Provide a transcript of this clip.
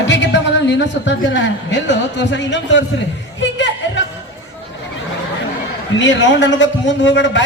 ಅಕ್ಕಿಗಿಂತ ಮೊದಲು ನೀನು ಸುತ್ತಿಲ್ಲ. ಎಲ್ಲೋ ತೋರ್ಸ, ಇನ್ನೊಮ್ಮೆ ತೋರ್ಸ್ರಿ. ಹಿಂಗ. ನೀ ರೌಂಡ್ ಅನ್ಕೋತ ಮುಂದ್ ಹೋಗ್ಬೇಡ.